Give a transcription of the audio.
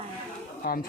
An.